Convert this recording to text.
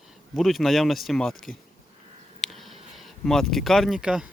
Будуть в наявності матки. Матки карніка.